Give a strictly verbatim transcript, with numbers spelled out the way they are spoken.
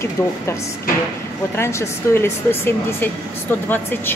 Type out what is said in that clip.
Докторские. Вот раньше стоили сто семьдесят, сто двадцать.